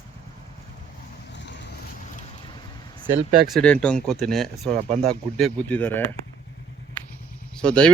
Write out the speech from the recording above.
Self accident ಅನ್ಕೋತೀನಿ. So ಬಂದಾಗ ಗುಡ್ಡೆಗೆ ಬಿದ್ದಿದ್ದಾರೆ. ಸೊ ದಯವಿಟ್ಟು.